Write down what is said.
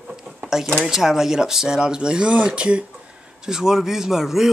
Like, every time I get upset, I'll just be like, oh, I can't, just want to be with my real.